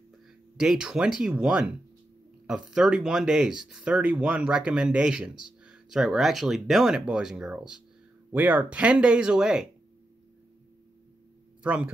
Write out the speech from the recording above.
Day 21 of 31 days, 31 recommendations. That's right, we're actually doing it, boys and girls. We are 10 days away from